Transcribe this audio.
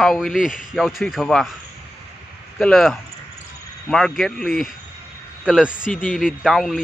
Awuili yaothui khavā, kala market li, kala city li, town li.